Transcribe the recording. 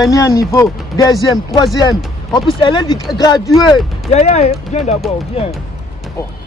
Premier niveau, deuxième, troisième. En plus, elle est graduée. Yaya, viens d'abord, viens. Oh.